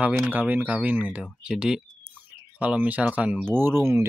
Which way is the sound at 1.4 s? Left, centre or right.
Centre.